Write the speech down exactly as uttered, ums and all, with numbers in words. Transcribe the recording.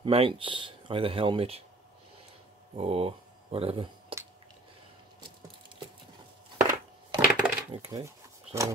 Mounts either helmet or whatever. Okay, so.